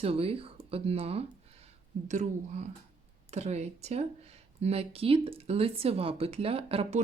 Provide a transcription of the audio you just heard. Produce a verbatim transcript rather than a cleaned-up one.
Лицьових, одна, друга, третя, накид, лицьова петля, рапорт.